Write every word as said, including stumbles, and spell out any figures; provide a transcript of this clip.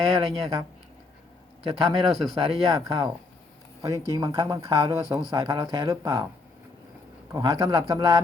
อะไรเงี้ยครับ จะทำให้เราศึกษาได้ยากเข้า เพราะจริงๆบางครั้งบางคราวเราก็สงสัยพระเราแท้หรือเปล่า ก็หาตำรับตำรา